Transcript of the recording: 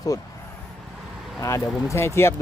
สุด เดี๋ยวผมให้เทียบ